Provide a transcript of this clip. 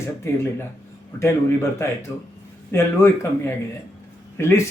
ಶಕ್ತಿ ಇರಲಿಲ್ಲ, ಹೊಟ್ಟೆಲಿ ಉರಿ ಬರ್ತಾಯಿತ್ತು, ಎಲ್ಲವೂ ಈಗ ಕಮ್ಮಿ ಆಗಿದೆ. ರಿಲೀಫ್.